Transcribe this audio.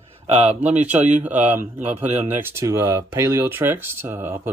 Let me show you. I'll put him next to Paleotrex. I'll put